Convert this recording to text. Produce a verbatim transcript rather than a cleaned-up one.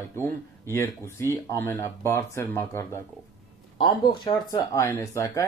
Երկուսի ամենաբարձր մակարդակով։ Ամբողջ հարցը այն է, սակայն,